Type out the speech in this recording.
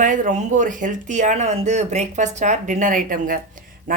இது ரொம்ப ஒரு ஹெல்த்தியான வந்து breakfast R dinner ஐட்டம்ங்க. நான்.